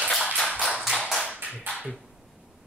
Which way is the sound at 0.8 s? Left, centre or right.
Centre.